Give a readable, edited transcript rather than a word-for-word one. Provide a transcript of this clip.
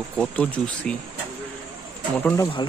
কত জুসি মটনটা ভালো।